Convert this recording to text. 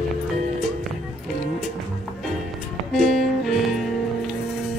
(no speech)